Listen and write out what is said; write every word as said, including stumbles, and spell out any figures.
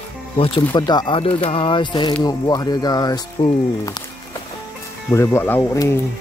Buah cempedak ada guys. Tengok buah dia guys. Uh. Boleh buat lauk ni.